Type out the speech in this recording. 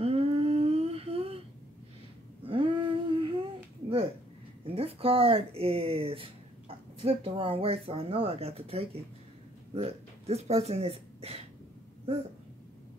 Look, and this card is flipped the wrong way, so I know I got to take it. Look, this person is, look.